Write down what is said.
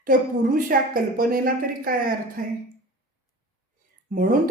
तर पुरुष या कल्पनेला तरी काय अर्थ आहे? म्हणून.